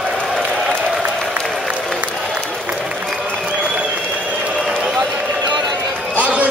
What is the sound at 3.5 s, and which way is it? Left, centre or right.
Applause, right.